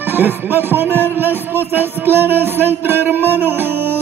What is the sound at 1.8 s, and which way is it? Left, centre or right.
Music, right.